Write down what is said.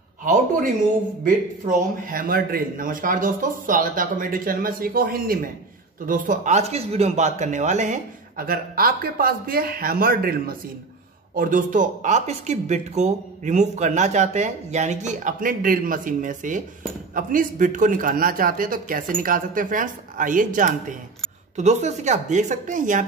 How to remove bit from hammer drill. नमस्कार दोस्तों, स्वागत है आपका मेरे चैनल में सीखो हिंदी में। तो दोस्तों आज की इस वीडियो में बात करने वाले हैं, अगर आपके पास भी है hammer drill machine और दोस्तों आप इसकी बिट को रिमूव करना चाहते हैं, यानी कि अपने ड्रिल मशीन में से अपनी इस बिट को निकालना चाहते हैं, तो कैसे निकाल सकते हैं फ्रेंड्स, आइए जानते हैं। तो दोस्तों जैसे कि आप देख सकते हैं यहाँ।